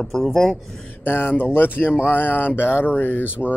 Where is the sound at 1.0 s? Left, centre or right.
Left.